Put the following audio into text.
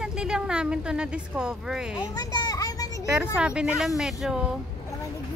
Recently lang namin to na-discover eh. Pero sabi nila medyo